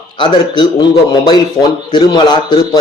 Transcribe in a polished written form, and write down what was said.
அதற்கு உங்க mobile phone Tirumala Tirupati.